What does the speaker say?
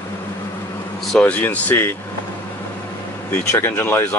So as you can see, the check engine light is